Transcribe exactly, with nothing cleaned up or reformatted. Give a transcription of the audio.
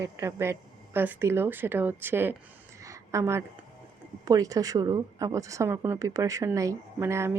একটা bad pass দিল, সেটা হচ্ছে আমার পরীক্ষা শুরু, অথচ আমার কোনো প্রিপারেশন নাই। মানে আমি।